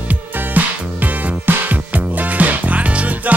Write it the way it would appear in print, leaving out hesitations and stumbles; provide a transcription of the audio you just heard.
Well, Cleopatra.